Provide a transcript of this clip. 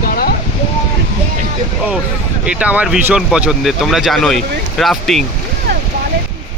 ও, এটা আমার ভীষণ পছন্দের, তোমরা জানোই, রাফটিং।